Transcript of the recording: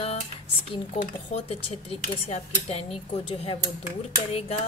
Skin को बहुत अच्छे तरीके से आपकी टैनिंग को जो है वो दूर करेगा।